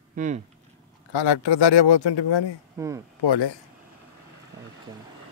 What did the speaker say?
Collector దగ్గర పోతుంటే కానీ పోలే. ఓకే.